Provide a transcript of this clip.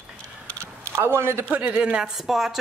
I wanted to put it in that spot.